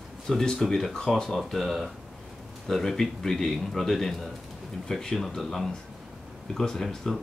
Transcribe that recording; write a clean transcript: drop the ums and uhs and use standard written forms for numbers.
So this could be the cause of the rapid breathing rather than the infection of the lungs, because the hamster